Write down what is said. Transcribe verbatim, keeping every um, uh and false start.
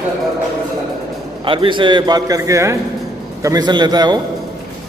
अरबी से बात करके हैं, कमीशन लेता है वो।